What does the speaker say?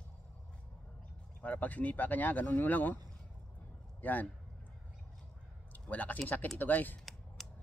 Para pag sinipa ka niya, ganun nyo lang oh. Yan. Wala kasing sakit ito guys.